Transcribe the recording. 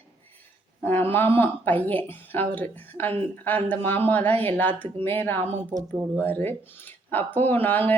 மாமா பையன் அவர். அந்த மாமா தான் எல்லாத்துக்குமே ராமம் போட்டு விடுவார். அப்போது நாங்கள்.